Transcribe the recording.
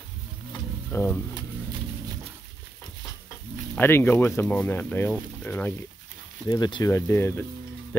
I didn't go with them on that bale, and the other two I did, but